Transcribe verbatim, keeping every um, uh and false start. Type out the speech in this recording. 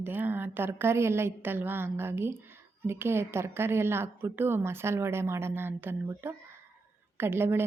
ತರಕಾರಿ ಎಲ್ಲ ಇತ್ತಲ್ವ, ಹಂಗಾಗಿ ಅದಕ್ಕೆ ತರಕಾರಿ ಎಲ್ಲ ಹಾಕ್ಬಿಟ್ಟು ಮಸಾಲೆ ವಡೆ ಮಾಡೋಣ ಅಂತಂದ್ಬಿಟ್ಟು ಕಡಲೆಬೇಳೆ.